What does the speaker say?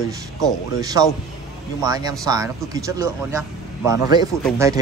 Cổ đời sau, nhưng mà anh em xài nó cực kỳ chất lượng luôn nhá, và nó dễ phụ tùng thay thế.